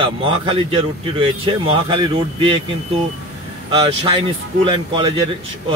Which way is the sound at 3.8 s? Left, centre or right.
Centre.